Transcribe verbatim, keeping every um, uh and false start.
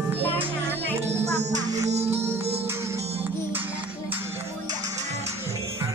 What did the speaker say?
Wala na, si Papa. Naghihilak na si Kuya Ari.